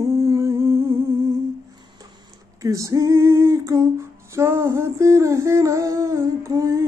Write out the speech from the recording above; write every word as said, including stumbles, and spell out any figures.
नहीं। किसी को चाहते रहना कोई।